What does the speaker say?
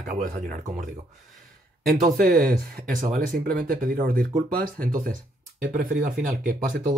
Acabo de desayunar, como os digo. Entonces, eso, ¿vale? Simplemente pediros disculpas. Entonces, he preferido al final que pase todo.